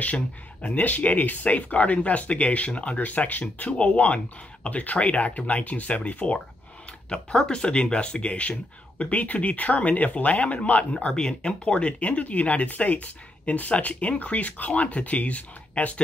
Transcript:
Initiate a safeguard investigation under Section 201 of the Trade Act of 1974. The purpose of the investigation would be to determine if lamb and mutton are being imported into the United States in such increased quantities as to